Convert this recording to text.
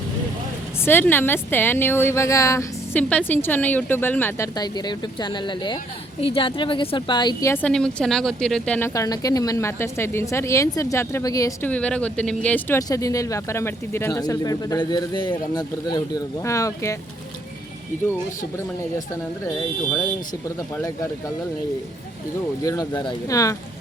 Sir ನಮಸ್ತೆ, ನೀವು ಇವಾಗ ಸಿಂಪಲ್ ಸಿಂಚು ಅನ್ನೋ ಯೂಟ್ಯೂಬಲ್ಲಿ ಮಾತಾಡ್ತಾ ಇದ್ದೀರಾ, ಯೂಟ್ಯೂಬ್ ಚಾನಲಲ್ಲಿ. ಈ ಜಾತ್ರೆ ಬಗ್ಗೆ ಸ್ವಲ್ಪ ಇತಿಹಾಸ ನಿಮಗೆ ಚೆನ್ನಾಗಿ ಗೊತ್ತಿರುತ್ತೆ ಅನ್ನೋ ಕಾರಣಕ್ಕೆ ನಿಮ್ಮನ್ನು ಮಾತಾಡ್ತಾ ಇದ್ದೀನಿ ಸರ್. ಏನು ಸರ್, ಜಾತ್ರೆ ಬಗ್ಗೆ ಎಷ್ಟು ವಿವರ ಗೊತ್ತು ನಿಮಗೆ? ಎಷ್ಟು ವರ್ಷದಿಂದ ಇಲ್ಲಿ ವ್ಯಾಪಾರ ಮಾಡ್ತಿದ್ದೀರಾ ಅಂತ ಸ್ವಲ್ಪ ಹೇಳ್ಬೋದಾ? ಬೆಳೆದಿರೋದೇ ರಾಮನಾಥಪುರದಲ್ಲೇ ಹುಟ್ಟಿರೋದು. ಹಾಂ, ಓಕೆ. ಇದು ಸುಬ್ರಹ್ಮಣ್ಯ ದೇವಸ್ಥಾನ ಅಂದರೆ ಇದು ಹೊಳೆನರಸೀಪುರದ ಪಾಳೆಗಾರ ಕಾಲದಲ್ಲಿ ಇದು ಜೀರ್ಣೋದ್ಧಾರ ಆಗಿದೆ.